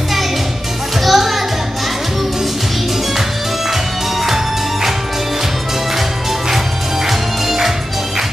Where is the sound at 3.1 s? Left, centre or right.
Centre.